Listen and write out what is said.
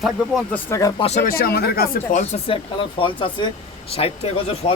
থাকবে 50 টাকার। পাশাপাশি আমাদের কাছে ফলস আছে, এক কালার ফলস আছে, 60 টাকা গজের ফলস।